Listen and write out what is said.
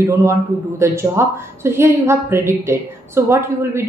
You don't want to do the job. So here you have predicted. So what you will be